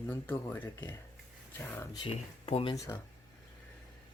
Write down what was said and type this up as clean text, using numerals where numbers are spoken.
눈 뜨고 이렇게 잠시 보면서.